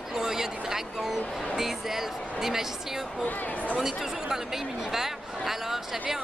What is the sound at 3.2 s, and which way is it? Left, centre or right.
Speech, left.